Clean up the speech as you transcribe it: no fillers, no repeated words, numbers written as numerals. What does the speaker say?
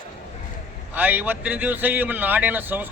ಇವತ್ತಿನ ದಿವಸ ಈ ನಾಡಿನ.